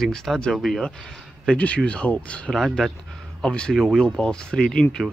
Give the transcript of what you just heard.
Studs over here, they just use holes, right, that obviously your wheel bolts thread into.